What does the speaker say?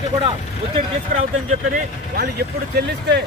కూడా ఒత్తిడి తీసుకురావద్దని చెప్పని వాళ్ళు ఎప్పుడు చెల్లిస్తే.